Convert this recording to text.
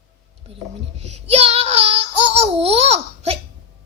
ไปดึงไหมเนี่ยยาโอ้โห เฮ้ย